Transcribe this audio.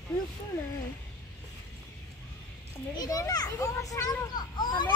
रुको ना।